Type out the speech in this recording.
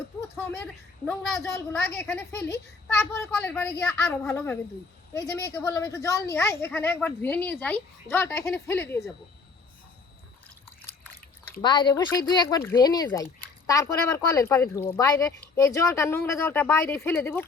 প্রথমের নোংরা জলগুলো আগে এখানে ফেলি, তারপরে কলের পাড়ে গিয়ে আরো ভালোভাবে ধুই। এই যে মেয়েকে বললাম একটু জল নিয়ে আয়, এখানে একবার ধুয়ে নিয়ে যাই, জলটা এখানে ফেলে দিয়ে যাব। বাইরে বসে দুই একবার ধুয়ে নিয়ে যাই, তারপরে আবার কলের পাড়ে ধুবো। বাইরে এই জলটা, নোংরা জলটা বাইরে ফেলে দেবো।